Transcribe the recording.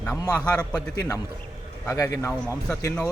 ನಮ್ಮ ಆಹಾರ ಪದ್ಧತಿ ನಮ್ಮದು. ಹಾಗಾಗಿ ನಾವು ಮಾಂಸ ತಿನ್ನೋರು.